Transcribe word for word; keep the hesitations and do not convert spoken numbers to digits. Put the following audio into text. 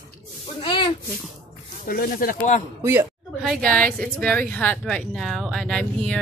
Tuloy na sila ko ah. Uy. Hi guys, it's very hot right now and I'm here.